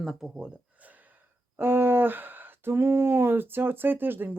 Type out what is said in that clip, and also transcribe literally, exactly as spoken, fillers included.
Погода. Е, тому ця- цей тиждень.